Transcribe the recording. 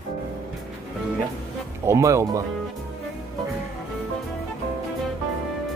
누구냐? 엄마야, 엄마.